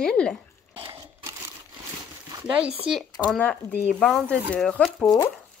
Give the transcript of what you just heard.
Là, ici, on a des bandes de repos.